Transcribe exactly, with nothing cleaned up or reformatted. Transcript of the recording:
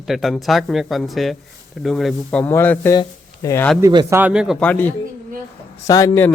બટેટાનું શાક મેકવાનું છે, તો ડુંગળી ભૂપા મળે છે ને હાર્દિકભાઈ શા મેકો પાડી શા ને.